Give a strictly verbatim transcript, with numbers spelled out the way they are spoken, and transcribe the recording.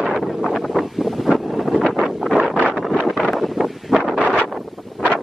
(no speech)